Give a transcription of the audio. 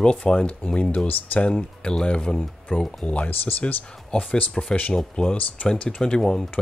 You will find Windows 10, 11 Pro licenses, Office Professional Plus 2021,